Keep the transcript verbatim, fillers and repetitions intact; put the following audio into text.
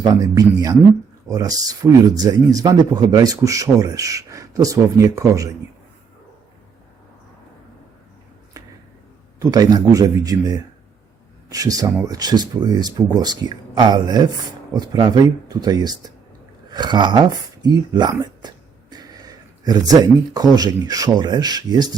Zwany binyan, oraz swój rdzeń, zwany po hebrajsku szoresz, dosłownie korzeń. Tutaj na górze widzimy trzy, samo, trzy spółgłoski. Alef od prawej, tutaj jest chaf i lamed. Rdzeń, korzeń, szoresz jest